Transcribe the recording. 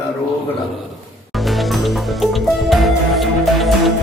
அரோகரா.